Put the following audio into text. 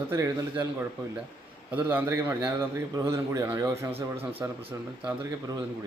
എഴുന്നള്ളിച്ചാലും കുഴപ്പമില്ല. അതൊരു താന്ത്രികമാണ്. ഞാനൊരു താന്ത്രിക പുരോഹിതനും കൂടിയാണ്. യോഗക്ഷേമ സഭയുടെ സംസ്ഥാന പ്രസിഡന്റ്, താന്ത്രിക പുരോഹിതനും കൂടിയാണ്.